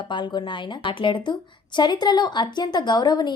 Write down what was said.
పాల్గొన్న ఆయన మాట్లాడుతూ చరిత్రలో అత్యంత గౌరవనీయ.